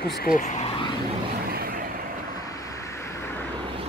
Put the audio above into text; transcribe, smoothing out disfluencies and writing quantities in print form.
Кусков.